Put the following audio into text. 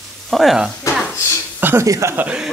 Oh ja. Ja. Oh ja.